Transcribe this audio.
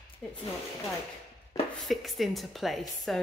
It's not like fixed into place. So